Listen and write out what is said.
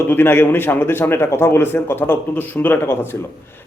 দুদিন আগে উনি সাংবাদিকের সামনে একটা কথা বলেছেন, কথাটা অত্যন্ত সুন্দর একটা কথা ছিল।